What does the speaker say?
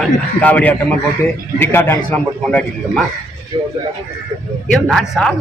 காவடி ஆட்டமாக போட்டு திக்கா டான்ஸ்லாம் போட்டு கொண்டாடிட்டு இருக்கோமா? ஏன் நான் சாகு.